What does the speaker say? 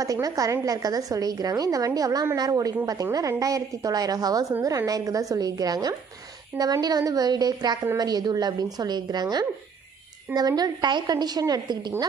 பார்த்தீங்கன்னா கரண்ட்டில் இருக்கதா சொல்லியிருக்கிறாங்க. இந்த வண்டி எவ்வளோ மணி நேரம் ஓடிக்குன்னு பார்த்தீங்கன்னா 2900 ஹவர்ஸ் வந்து ரன் ஆயிருக்கதா சொல்லியிருக்கிறாங்க. இந்த வண்டியில் வந்து வெல்டு, கிராக் அந்த மாதிரி எதுவும் இல்லை அப்படின்னு சொல்லியிருக்கிறாங்க. இந்த வண்டியோட டயர் கண்டிஷன் எடுத்துக்கிட்டிங்கன்னா